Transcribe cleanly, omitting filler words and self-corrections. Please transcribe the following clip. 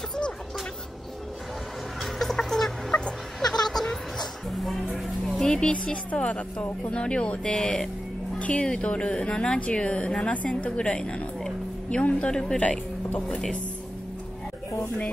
ABC ストアだとこの量で9ドル77セントぐらいなので、4ドルぐらいお得です。お米。